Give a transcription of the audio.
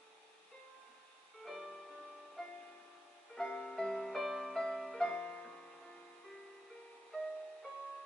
(no speech)